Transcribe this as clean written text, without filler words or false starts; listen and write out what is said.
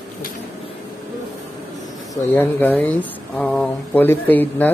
So ayan guys, fully paid na.